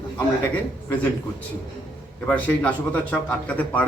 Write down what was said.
আমরা এটাকে প্রেজেন্ট করছি। এবার সেই নাশকতার ছক আটকাতে পারবে।